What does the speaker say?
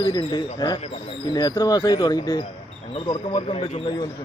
ഇതിലുണ്ട്. പിന്നെ എത്ര മാസമായി തുടങ്ങിയിട്ട്? ഞങ്ങൾ തുടക്കം മുതൽക്കുണ്ട് ചുങ്ക യൂണിറ്റ്.